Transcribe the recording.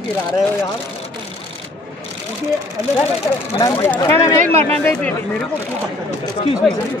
गिरा रहे हो यार। मैम एक बार ma'am wait wait, मेरे को क्यों? Excuse me.